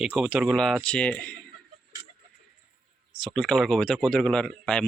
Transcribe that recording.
এই কবুতরগুলো আছে চকলেট কালার কবুতর। কবুতরগুলোর পায়ে।